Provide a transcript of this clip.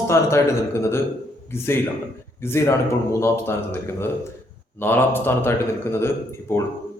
സ്ഥാനത്തായിട്ട് നിൽക്കുന്നത് ഗിസയിലാണ്. ഗിസയിലാണ് ഇപ്പോൾ മൂന്നാം സ്ഥാനത്ത് നിൽക്കുന്നത്. നാലാം സ്ഥാനത്തായിട്ട് നിൽക്കുന്നത് ഇപ്പോൾ